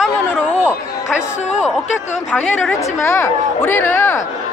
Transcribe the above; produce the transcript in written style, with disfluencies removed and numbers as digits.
광화문으로 갈 수 없게끔 방해를 했지만 우리는.